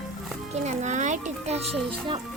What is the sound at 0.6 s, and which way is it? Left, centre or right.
Speech, right.